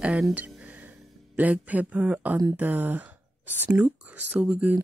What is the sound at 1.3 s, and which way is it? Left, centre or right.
Speech, centre.